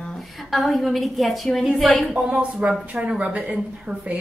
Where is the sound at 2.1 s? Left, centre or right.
Centre.